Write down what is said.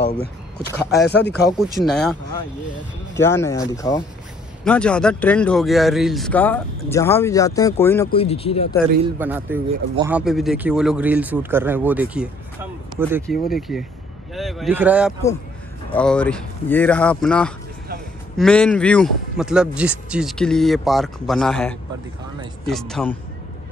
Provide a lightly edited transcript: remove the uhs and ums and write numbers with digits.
दिखाओगे कुछ ऐसा दिखाओ कुछ नया। हाँ, ये है। क्या नया दिखाओ ना। ज़्यादा ट्रेंड हो गया है रील्स का, जहाँ भी जाते हैं कोई ना कोई दिख ही जाता है रील बनाते हुए। अब वहाँ पे भी देखिए वो लोग रील शूट कर रहे हैं, वो देखिए, वो देखिए, वो देखिए, दिख रहा है आपको। और ये रहा अपना मेन व्यू, मतलब जिस चीज़ के लिए ये पार्क बना है, ऊपर दिखाओ ना स्तंभ।